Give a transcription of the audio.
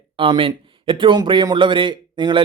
ആമേൻ. ഏറ്റവും പ്രിയമുള്ളവരെ, നിങ്ങളെ.